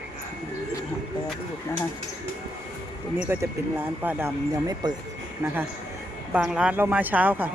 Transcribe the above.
อาหารแปรรูปนะคะ ตรงนี้ก็จะเป็นร้านป้าดำยังไม่เปิดนะคะ บางร้านเรามาเช้าค่ะ